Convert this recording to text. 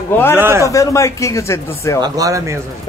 Agora que eu tô vendo o Marquinhos, gente do céu. Agora mesmo.